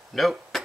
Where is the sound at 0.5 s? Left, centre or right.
Centre.